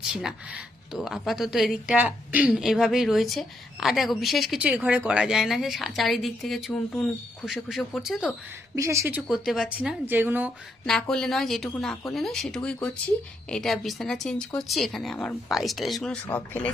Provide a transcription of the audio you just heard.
না। তো আপাতত এদিকটা এভাবেই রয়েছে। আর দেখো বিশেষ কিছু এ ঘরে করা যায় না, সে চারিদিক থেকে চুন টুন খসে খসে পড়ছে, তো বিশেষ কিছু করতে পারছি না। যেগুলো না করলে নয়, যেটুকু না করলে নয় সেটুকুই করছি। এটা বিছানাটা চেঞ্জ করছি, এখানে আমার বালিশ টালিশগুলো সব ফেলে।